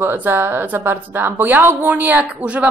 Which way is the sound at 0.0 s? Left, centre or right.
Right.